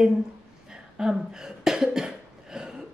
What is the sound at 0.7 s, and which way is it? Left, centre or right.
Cough, centre.